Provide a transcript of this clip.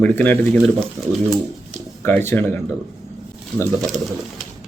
മിടുക്കനായിട്ടിരിക്കുന്നൊരു കാഴ്ചയാണ് കണ്ടത് ഇന്നലത്തെ പത്രത്തിൽ.